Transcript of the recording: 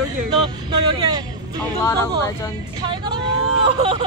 너 여기에 A lot of legends. 잘 가라.